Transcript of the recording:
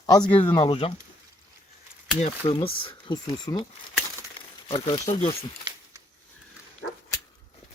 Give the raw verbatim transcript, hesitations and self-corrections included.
Az geriden al hocam. Ne yaptığımız hususunu arkadaşlar görsün.